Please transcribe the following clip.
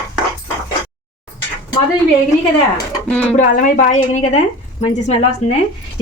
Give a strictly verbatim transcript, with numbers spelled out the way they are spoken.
మొదలు ఇవి వేగినాయి కదా, ఇప్పుడు అల్లం అవి బాగా వేగినాయి కదా, మంచి స్మెల్ వస్తుంది.